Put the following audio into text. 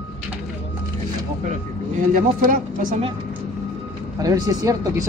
El de atmósfera, pásame. Para ver si es cierto, quizás.